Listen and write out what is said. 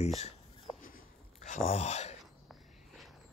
Ah.